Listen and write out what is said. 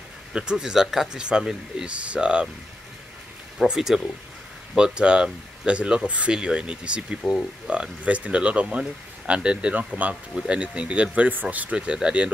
The truth is that catfish farming is profitable, but there's a lot of failure in it. You see people investing a lot of money and then they don't come out with anything. They get very frustrated at the end.